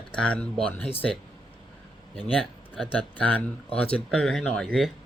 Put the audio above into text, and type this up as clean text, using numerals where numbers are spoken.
การบ่อนให้เสร็จ อย่างเงี้ยก็จัดการคอลเซ็นเตอร์ให้หน่อยสิ